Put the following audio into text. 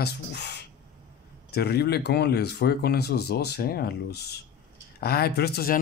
Uf, terrible cómo les fue con esos dos, ¿eh? A los... Ay, pero estos ya